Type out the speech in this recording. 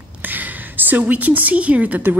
So we can see here that the